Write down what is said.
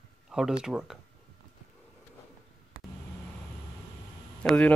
How does it work? As you know,